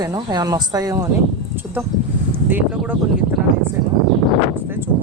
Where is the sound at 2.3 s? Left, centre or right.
Centre.